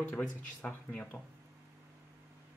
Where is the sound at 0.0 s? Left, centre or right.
Centre.